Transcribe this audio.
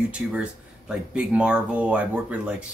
YouTubers like Big Marvel. I've worked with like